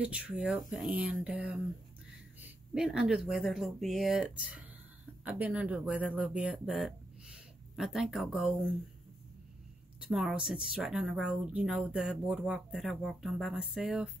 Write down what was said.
Trip and been under the weather a little bit. I've been under the weather a little bit, but I think I'll go tomorrow since it's right down the road. You know, the boardwalk that I walked on by myself.